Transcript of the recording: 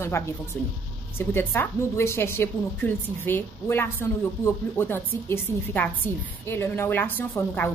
l pap byen fonksyone. Se poutèt sa, nou dwe chèche pou nou kiltive relasyon nou yo pou yo pli otantik e siyifikatif. E lè nou nan relasyon, fò nou ka.